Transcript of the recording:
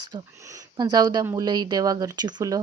पण जाऊ द्या, मुलं ही देवाघरची फुलं.